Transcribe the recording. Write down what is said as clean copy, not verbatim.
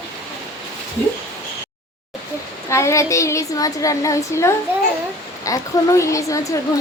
কাল রাতে ইলিশ মাছ রান্না হয়েছিল, এখনও ইলিশ মাছের।